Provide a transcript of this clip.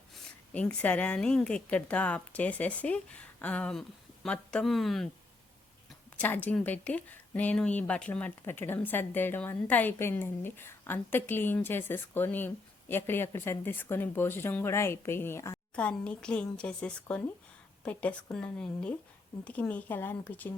ఇంక సరే అని ఇంక ఇక్కడితో ఆఫ్ చేసేసి మొత్తం ఛార్జింగ్ పెట్టి నేను ఈ బట్టలు మడత పెట్టడం, సర్దేయడం అంతా అయిపోయిందండి. అంత క్లీన్ చేసేసుకొని ఎక్కడికక్కడ సర్దేసుకొని భోజనం కూడా అయిపోయింది. ఇంకా అన్నీ క్లీన్ చేసేసుకొని పెట్టేసుకున్నానండి. ఇంతకీ మీకు ఎలా అనిపించింది?